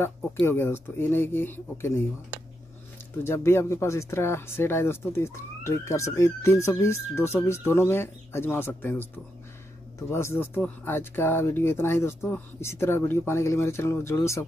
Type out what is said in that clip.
Okay हो गया दोस्तों, ये नहीं कि ओके नहीं हुआ। तो जब भी आपके पास इस तरह सेट आए दोस्तों तो इस ट्रिक कर सकते हैं, 320 220 दोनों में आजमा सकते हैं दोस्तों। तो बस दोस्तों आज का वीडियो इतना ही दोस्तों। इसी तरह वीडियो पाने के लिए मेरे चैनल को जरूर।